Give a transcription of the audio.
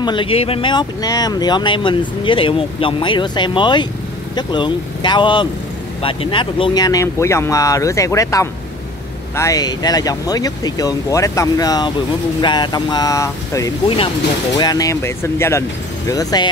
Mình là Duy bên Máy móc Việt Nam. Thì hôm nay mình xin giới thiệu một dòng máy rửa xe mới, chất lượng cao hơn và chỉnh áp được luôn nha anh em, của dòng rửa xe của Dekton. Đây là dòng mới nhất thị trường của Dekton, vừa mới bung ra trong thời điểm cuối năm, phục vụ anh em vệ sinh gia đình, rửa xe.